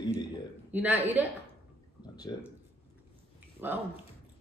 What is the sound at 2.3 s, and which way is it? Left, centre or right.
Speech, centre.